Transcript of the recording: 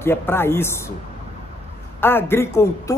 Que é para isso. Agricultura.